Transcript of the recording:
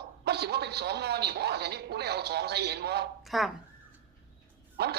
มันสิว่าเป็นสองนอนี่บ่อย่างนี้กูเลยเอาสองใส่เห็นบ่ ค่ะ มันก